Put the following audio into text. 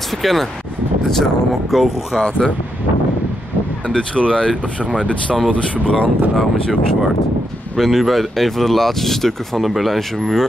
Verkennen. Dit zijn allemaal kogelgaten. En dit schilderij, of zeg maar, dit standbeeld is verbrand en daarom is hij ook zwart. Ik ben nu bij een van de laatste stukken van de Berlijnse muur.